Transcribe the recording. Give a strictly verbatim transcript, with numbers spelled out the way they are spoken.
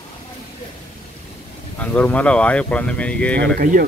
அங்கே ஒரு முதல்ல வாயை குழந்தை மேனிக்கே கிடக்கு. கையை.